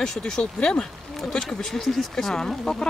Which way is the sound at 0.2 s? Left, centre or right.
Left.